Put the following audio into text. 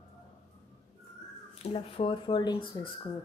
ఇలా 4 ఫోల్డింగ్స్ వేసుకోవచ్చు.